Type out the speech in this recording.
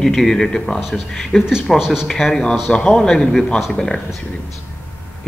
Deteriorative process. If this process carries on, so how life will be possible at this universe?